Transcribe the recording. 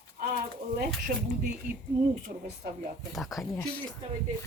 А легше буде і мусор виставляти. Так, Чи звісно. виставити.